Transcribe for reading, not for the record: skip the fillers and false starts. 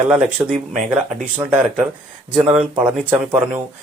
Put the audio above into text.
ലക്ഷദ്വീപ് മേഖല additional director general Palaniswami പറഞ്ഞു.